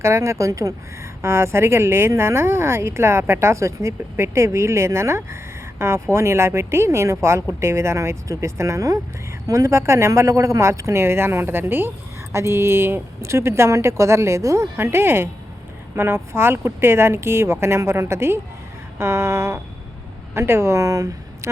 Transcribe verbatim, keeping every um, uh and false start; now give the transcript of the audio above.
సక్రంగా కొంచెం సరిగా లేనిదాన ఇట్లా పెట్టాల్సి వచ్చింది. పెట్టే వీలు లేదన ఫోన్ ఇలా పెట్టి నేను ఫాల్ కుట్టే విధానం అయితే చూపిస్తున్నాను. ముందు పక్క నెంబర్లు కూడా మార్చుకునే విధానం ఉంటుందండి. అది చూపిద్దామంటే కుదరలేదు. అంటే మనం ఫాల్ కుట్టేదానికి ఒక నెంబర్ ఉంటుంది, అంటే.